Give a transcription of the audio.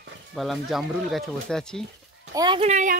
বললাম জামরুল গাছে বসে আছি। এখন।